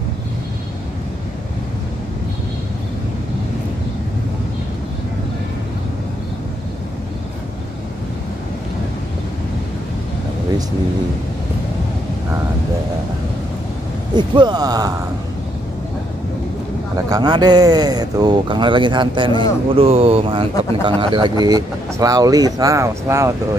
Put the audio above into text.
Ada polisi, ada Iqbal, ada Kang Ade tuh, Kang Ade lagi santai nih. Waduh, mantap nih Kang Ade lagi slow tuh.